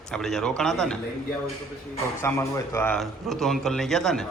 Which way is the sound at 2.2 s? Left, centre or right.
Centre.